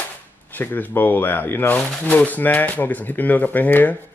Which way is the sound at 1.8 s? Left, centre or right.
Centre.